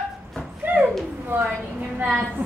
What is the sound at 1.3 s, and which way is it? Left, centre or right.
Speech, right.